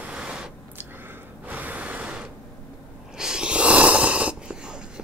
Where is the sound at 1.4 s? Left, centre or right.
Right.